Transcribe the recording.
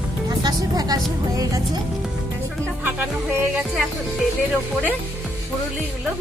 ফ্যাকাশে ফ্যাকাশে হয়ে গেছে। বেসনটা ফাটানো হয়ে গেছে। এখন তেলের ওপরে ফুরুলিগুলো।